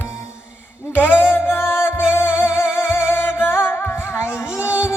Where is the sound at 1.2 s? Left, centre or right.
Left.